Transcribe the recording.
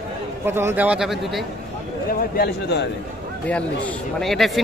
কত হলে দেওয়া যাবে দুইটাই? এটা ভাই 42 দেওয়া যাবে। 42, মানে এটা।